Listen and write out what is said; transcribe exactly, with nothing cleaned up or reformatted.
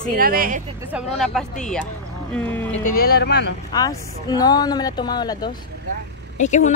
Sí. Mira, ve, este te sobró una pastilla mm. que te dio el hermano. Ah, no, no me la he tomado las dos. Es que es una.